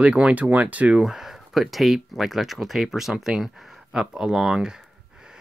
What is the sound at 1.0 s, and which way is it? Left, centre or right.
Speech, centre.